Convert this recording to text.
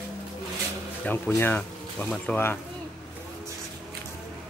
Yang punya buah matoa.